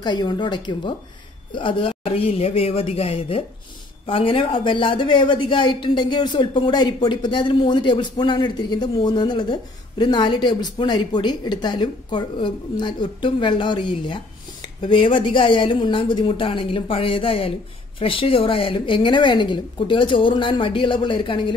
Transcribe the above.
കൈ കൊണ്ട് ഉടയ്ക്കുമ്പോൾ അത് അറിയില്ല വേവധികമായത്. അപ്പം അങ്ങനെ വല്ലാതെ വേവധികമായിട്ടുണ്ടെങ്കിൽ ഒരു സ്വല്പം കൂടെ അരിപ്പൊടി, ഇപ്പം ഞാൻ അതിൽ 3 ടേബിൾ സ്പൂണാണ് എടുത്തിരിക്കുന്നത്. 3 എന്നുള്ളത് ഒരു 4 ടേബിൾ സ്പൂൺ അരിപ്പൊടി എടുത്താലും ഒട്ടും വെള്ളം അറിയില്ല. അപ്പോൾ വേവ് അധികമായാലും ഉണ്ണാൻ ബുദ്ധിമുട്ടാണെങ്കിലും പഴയതായാലും ഫ്രഷ് ചോറായാലും എങ്ങനെ വേണമെങ്കിലും കുട്ടികൾ ചോറുണ്ണാൻ മടിയുള്ള പിള്ളേർക്കാണെങ്കിലും.